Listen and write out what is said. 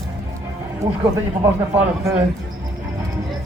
Uszkodzenie poważne palce.